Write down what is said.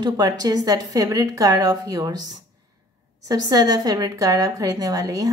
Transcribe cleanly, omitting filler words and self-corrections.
To purchase that favourite car of yours. सबसे ज़्यादा favourite car आप खरीदने वाले।